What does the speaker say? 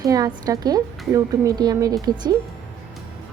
আঁচটাকে low to মিডিয়ামে রেখেছি।